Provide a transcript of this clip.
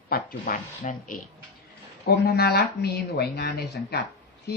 ปัจจุบันนั่นเอง กรมธนารักษ์มีหน่วยงานในสังกัดที่